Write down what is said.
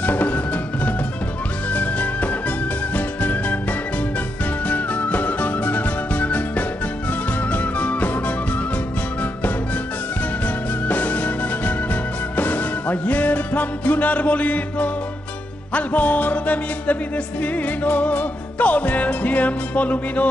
Ayer planté un arbolito al borde de mi destino, con el tiempo luminoso.